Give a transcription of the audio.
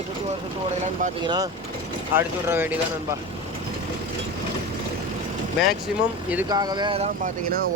சுற்று ஒரு சுற்று உடையலான்னு பார்த்தீங்கன்னா அடிச்சு விட்ற வேண்டியதான் நண்பா. மேக்ஸிமம் இதுக்காகவே தான் பார்த்தீங்கன்னா.